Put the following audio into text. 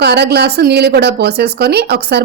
అర గ్లాసు నీళ్ళు కూడా పోసేసుకొని ఒకసారి